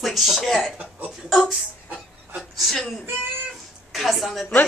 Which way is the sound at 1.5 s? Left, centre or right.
Centre.